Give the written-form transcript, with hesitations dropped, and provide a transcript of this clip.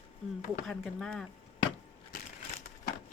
ผูกพันกันมาก